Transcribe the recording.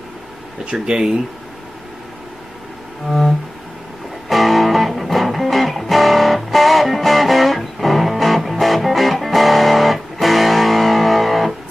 That's your gain.